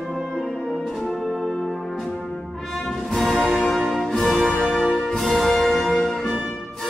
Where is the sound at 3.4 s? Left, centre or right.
Centre.